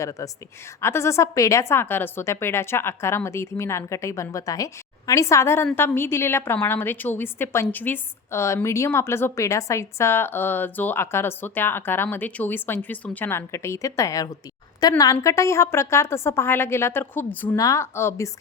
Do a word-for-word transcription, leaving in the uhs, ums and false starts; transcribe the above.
करत असते. आता जसा पेढ्याचा आकार असतो त्या पेढ्याच्या आकारामध्ये इथे मी नानकटाई बनवत आहे आणि साधारणतः मी दिलेल्या प्रमाणामध्ये चोवीस ते पंचवीस मीडियम आपला जो पेढ्या साईजचा जो आकार असतो त्या आकारामध्ये चोवीस पंचवीस तुमच्या नानकटाई इथे तयार होती. तर नानकटाई हा प्रकार तसं पाहायला गेला तर खूप जुना बिस्किट.